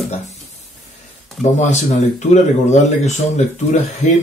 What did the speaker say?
Vamos a hacer una lectura, recordarle que son lecturas.